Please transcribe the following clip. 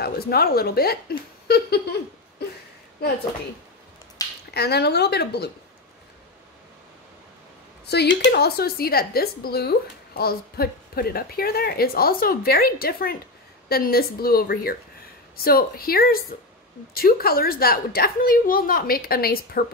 That was not a little bit. That's okay. And then a little bit of blue. So you can also see that this blue, I'll put it up here there, is also very different than this blue over here. So here's two colors that definitely will not make a nice purple.